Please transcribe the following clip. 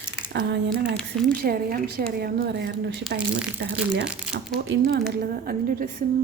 ഞാൻ maximum share ചെയ്യാമെന്ന് പറയാറുണ്ട്, പക്ഷേ ടൈം കിട്ടാറില്ല. അപ്പോൾ ഇന്ന് വന്നിട്ടുള്ളത് അതിന്റെ ഒരു